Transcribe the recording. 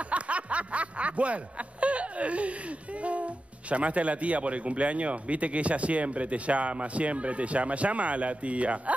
Bueno. ¿Llamaste a la tía por el cumpleaños? Viste que ella siempre te llama, siempre te llama. Llama a la tía.